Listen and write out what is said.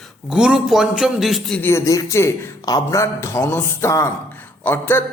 গুরু পঞ্চম দৃষ্টি দিয়ে দেখছে আপনার ধনস্থান, অর্থাৎ।